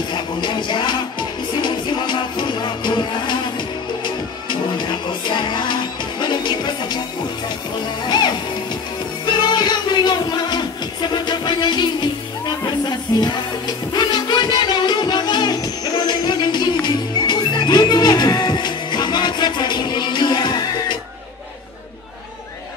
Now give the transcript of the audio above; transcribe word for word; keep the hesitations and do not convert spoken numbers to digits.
Tabu na njaa, msimu mzima mavuno hakuna. Unakosana, bado kipesa cha kutafuna. Roho yangu inauma, sema tafanya nini na pesa sina. Unakwenda na huruma, bora niende mjini. Kama watoto akililia.